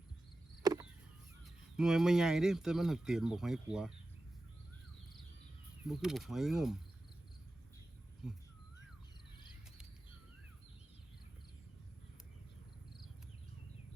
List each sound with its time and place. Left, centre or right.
0.6 s a sound: centre
1.7 s speech: centre
5.9 s speech: centre
8.2 s speech: centre